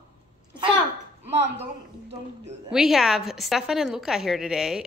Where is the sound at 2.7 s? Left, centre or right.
Centre.